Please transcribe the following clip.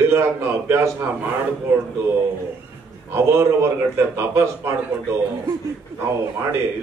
ಡೈಲಾಗ್ನ ಅಭ್ಯಾಸ ಮಾಡಿಕೊಂಡು ಅವರವರ್ಗಟ್ಲೆ ತಪಸ್ ಮಾಡಿಕೊಂಡು ನಾವು ಮಾಡಿ.